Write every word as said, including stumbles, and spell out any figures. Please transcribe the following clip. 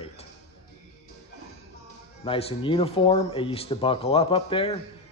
Nice and uniform. It used to buckle up up there.